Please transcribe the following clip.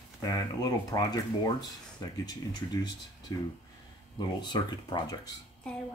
That little project boards that get you introduced to little circuit projects.